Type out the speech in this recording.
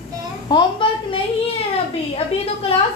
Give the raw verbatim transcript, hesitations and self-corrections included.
Homework नहीं है अभी, अभी तो क्लास।